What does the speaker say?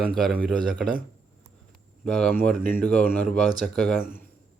అలంకారం ఈరోజు అక్కడ బాగా అమ్మవారు నిండుగా ఉన్నారు, బాగా చక్కగా.